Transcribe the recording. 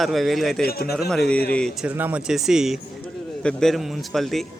60,000 అయితే చెప్తున్నారు. మరి వీరి చిరునామా వచ్చేసి పెబ్బేరు మున్సిపాలిటీ.